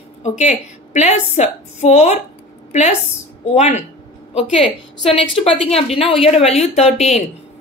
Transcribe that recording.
Okay, plus 4 plus 1. Okay, so next பார்த்தீங்க அப்படின்னா ஒய்யோட வேல்யூ 13.